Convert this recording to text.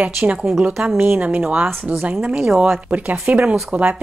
Creatina com glutamina, aminoácidos, ainda melhor, porque a fibra muscular